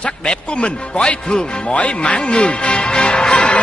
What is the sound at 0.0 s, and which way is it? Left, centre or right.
A woman's voice, left.